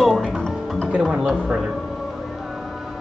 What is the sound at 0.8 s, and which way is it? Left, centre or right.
Speech, centre.